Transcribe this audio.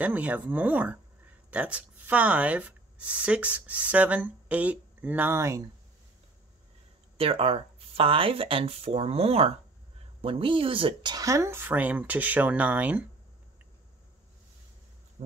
Then we have more. That's 5, 6, 7, 8, 9. There are 5 and 4 more. When we use a 10 frame to show 9,